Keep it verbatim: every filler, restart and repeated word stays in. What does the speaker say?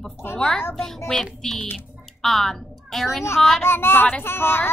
Before with the um, Arianrhod Goddess card.